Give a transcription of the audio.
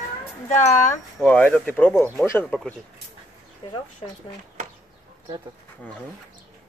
Да. О, а этот ты пробовал? Можешь этот покрутить? Жалко, что я знаю. Этот? Угу.